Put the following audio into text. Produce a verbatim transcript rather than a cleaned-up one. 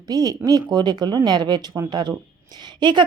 మీ కోరికలు నెరవేర్చుకుంటారు. ఇక.